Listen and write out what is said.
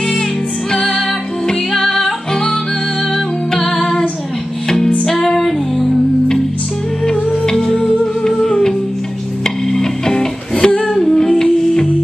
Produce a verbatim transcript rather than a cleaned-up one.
It's like we are older, wiser, turning to who we.